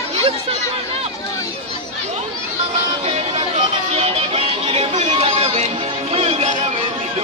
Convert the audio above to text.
You look so grown up.